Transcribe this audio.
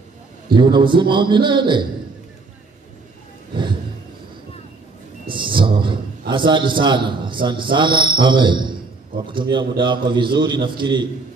Yuna uzima wa milele. Sawa. Asante sana, asante sana. Amen. Kwa kutumia muda wako vizuri. Nafikiri.